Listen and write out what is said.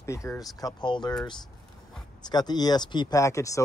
Speakers, cup holders. It's got the ESP package, so